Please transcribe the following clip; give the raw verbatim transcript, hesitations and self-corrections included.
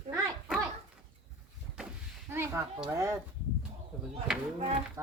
อ้ายอ้อย มาแม่ ตักแล้ว